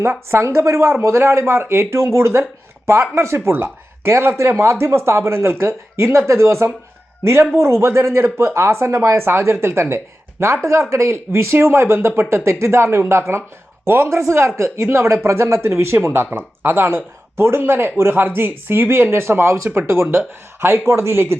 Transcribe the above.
സംഘപരിവാർ മുതലാളിമാർ ഏറ്റവും കൂടുതൽ പാർട്ട്ണർഷിപ്പുള്ള കേരളത്തിലെ മാധ്യമ സ്ഥാപനങ്ങൾക്ക് ഇന്നത്തെ ദിവസം നിലമ്പൂർ ഉപതെരഞ്ഞെടുപ്പ് ആസന്നമായ സാഹചര്യത്തിൽ തന്നെ നാട്ടുകാർക്കിടയിൽ വിഷയവുമായി ബന്ധപ്പെട്ട് തെറ്റിദ്ധാരണയുണ്ടാക്കണം. കോൺഗ്രസുകാർക്ക് ഇന്നവിടെ പ്രചരണത്തിന് വിഷയമുണ്ടാക്കണം. അതാണ് പൊടുന്നനെ ഒരു ഹർജി CBI അന്വേഷണം ആവശ്യപ്പെട്ടുകൊണ്ട് ഹൈക്കോടതിയിലേക്ക്.